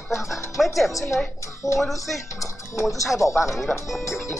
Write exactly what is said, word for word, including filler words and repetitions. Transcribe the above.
ไม่เจ็บใช่ไหมโอ้ยดูสิโอ้ยผู้ชายบอบบางแบบนี้แบบเดี๋ยวยิง